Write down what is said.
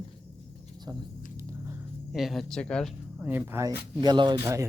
এ হচ্ছে কার এই ভাই গেল, ওই ভাই।